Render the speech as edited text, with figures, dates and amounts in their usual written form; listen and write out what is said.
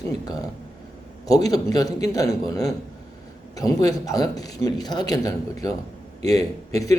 했습니까? 거기서 문제가 생긴다는 거는 정부에서 방역 지침을 이상하게 한다는 거죠. 예, 백신.